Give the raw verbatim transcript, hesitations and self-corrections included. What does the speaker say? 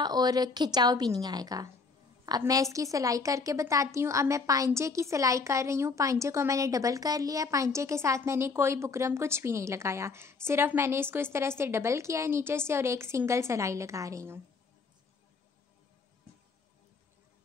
और खिंचाव भी नहीं आएगा। अब मैं इसकी सिलाई करके बताती हूँ। अब मैं पांचे की सिलाई कर रही हूँ। पांचे को मैंने डबल कर लिया। पांचे के साथ मैंने कोई बुकरम कुछ भी नहीं लगाया, सिर्फ मैंने इसको इस तरह से डबल किया है नीचे से और एक सिंगल सिलाई लगा रही हूँ।